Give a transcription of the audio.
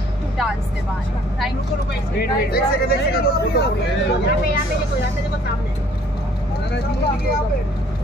To dance Deewana. Thank you. एक second, एक second. यहाँ पे देखो, यहाँ पे देखो सामने।